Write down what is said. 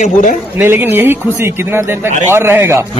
पूरा। नहीं, लेकिन यही खुशी कितना देर तक और रहेगा?